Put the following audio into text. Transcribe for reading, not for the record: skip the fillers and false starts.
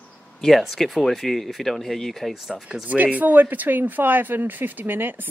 Yeah, skip forward if you don't want to hear UK stuff, because skip forward between 5 and 50 minutes.